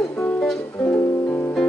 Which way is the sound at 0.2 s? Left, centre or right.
Centre.